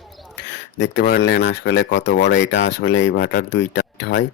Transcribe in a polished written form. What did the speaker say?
দেখতে পারলেন আসলে কত বড় এটা। আসলে এই ভাটার দুইটা হয়।